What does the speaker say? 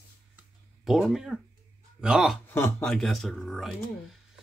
Boromir? Ah, I guessed it right.